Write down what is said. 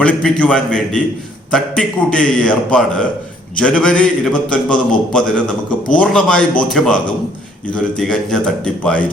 കബളിപ്പിക്കുവാൻ വേണ്ടി തട്ടിക്കൂട്ടിയ ഈ ഏർപ്പാട് ജനുവരി 29, 30-ന് നമുക്ക് പൂർണ്ണമായി ബോധ്യമാകും. ഇതൊരു തികഞ്ഞ തട്ടിപ്പായി.